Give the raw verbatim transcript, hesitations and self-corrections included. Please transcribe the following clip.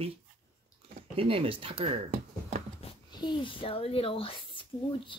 His name is Tucker. He's so little smoochy.